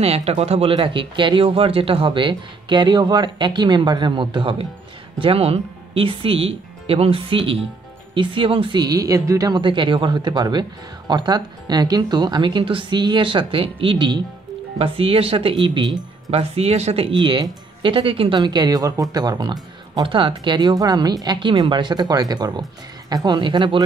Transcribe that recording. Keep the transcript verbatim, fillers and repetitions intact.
একটা কথা বলে রাখি, ক্যারি ওভার যেটা হবে, ক্যারি ওভার একই মেম্বারের মধ্যে হবে। যেমন ইসি এবং সিই, ইসি এবং সিই এর দুইটার মধ্যে ক্যারি ওভার হতে পারবে। অর্থাৎ কিন্তু আমি কিন্তু সিই এর সাথে ইডি বা সি এর সাথে ইবি বা সি এর সাথে ইএ এটাকে কিন্তু আমি ক্যারি ওভার করতে পারবো না। অর্থাৎ ক্যারি ওভার আমি একই মেম্বারের সাথে করাইতে পারবো। এখন এখানে বলে